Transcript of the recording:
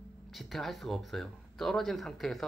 지탱할 수가 없어요. 떨어진 상태에서.